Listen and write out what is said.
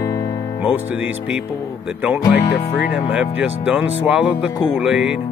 Most of these people that don't like their freedom have just done swallowed the Kool-Aid.